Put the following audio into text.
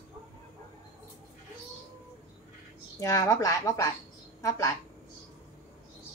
Rồi bóp lại, bóp lại, bóp lại.